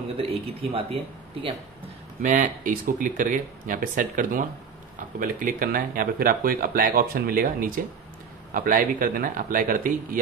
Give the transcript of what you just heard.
उनके अंदर एक ही थीम आती है, ठीक है। मैं इसको क्लिक करके यहाँ पे सेट कर दूंगा। आपको पहले क्लिक करना है यहाँ पे, फिर आपको एक अप्लाई का ऑप्शन मिलेगा नीचे, अप्लाई भी कर देना है। अप्लाई करते ही ये